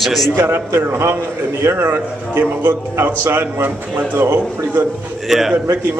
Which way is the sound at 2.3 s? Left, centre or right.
Right.